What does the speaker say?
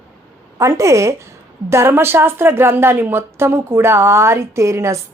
అంటే ధర్మశాస్త్ర గ్రంథాన్ని మొత్తము కూడా ఆరితేరిన.